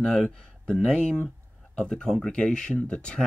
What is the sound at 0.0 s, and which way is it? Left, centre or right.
Speech, centre.